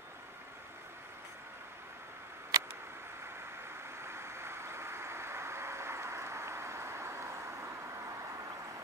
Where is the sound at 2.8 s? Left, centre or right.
Right.